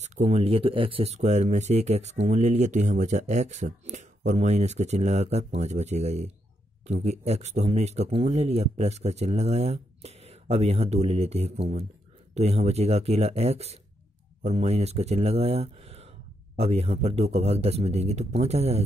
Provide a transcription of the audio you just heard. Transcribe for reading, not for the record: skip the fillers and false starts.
Common लिया तो x square में से एक एक्स कॉमन ले लिया तो यहाँ बचा एक्स और माइनस का चिन्ह लगाकर 5 बचेगा ये, क्योंकि एक्स तो हमने इसका कॉमन ले लिया, प्लस का चिन्ह लगाया। अब यहाँ 2 ले लेते हैं कॉमन, तो यहाँ बचेगा अकेला एक्स और माइनस का चिन्ह लगाया। अब यहाँ पर 2 का भाग 10 में देंगे तो 5 आ जाएगा।